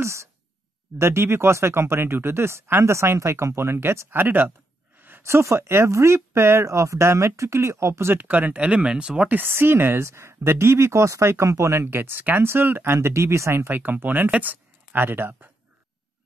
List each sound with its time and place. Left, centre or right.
0.0 s speech: right
0.9 s speech: right
4.2 s speech: right
5.2 s speech: right
8.1 s speech: right; by 9.3 s centre
9.3 s speech: right
11.2 s speech: right
11.9 s speech: right
12.8 s speech: right
13.7 s speech: right